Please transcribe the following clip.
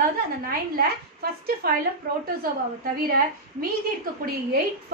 அதாவது அந்த 9ல first phylum புரோட்டோசோவாவை தவிர மீதி இருக்கக்கூடிய 8.